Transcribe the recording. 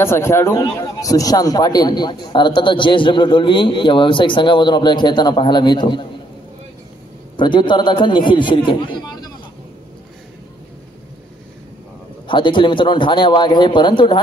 खेळाडू सुशांत पाटील अर्थातच JSW Dolvi या व्यावसायिक संघामधून आपल्याला खेळताना पाहायला मिळतो. प्रत्युत्तर दाखल निखिल शिर्के. हा देखील मित्रांनो ठाण्या वाघ आहे, परंतु.